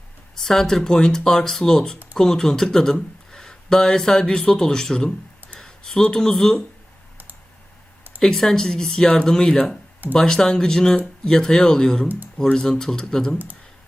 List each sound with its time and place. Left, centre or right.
0.3 s speech: centre
8.2 s speech: centre